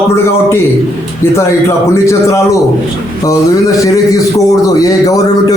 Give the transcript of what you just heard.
కాబట్టి ఇట్లా పుణ్యక్షేత్రాలు మీద చర్య తీసుకోకూడదు. ఏ గవర్నమెంట్.